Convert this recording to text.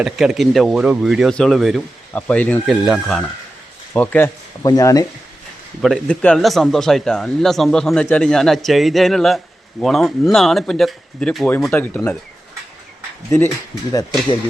ഇടയ്ക്കിടയ്ക്ക് എന്റെ ഓരോ വീഡിയോസുകൾ വരും. അപ്പോൾ അതിൽ നിങ്ങൾക്ക് എല്ലാം കാണാം. ഓക്കെ, അപ്പോൾ ഞാൻ ഇവിടെ ഇതൊക്കെ നല്ല സന്തോഷമായിട്ടാണ്. നല്ല സന്തോഷം എന്ന് വെച്ചാൽ ഞാൻ ആ ചെയ്തതിനുള്ള ഗുണം ഇന്നാണ് ഇപ്പം എന്റെ ഇതിൽ കോഴിമുട്ട കിട്ടുന്നത്. ഇത് എത്ര ചെയ്തു?